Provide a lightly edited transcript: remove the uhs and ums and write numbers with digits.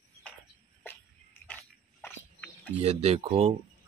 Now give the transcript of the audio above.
ये देखो।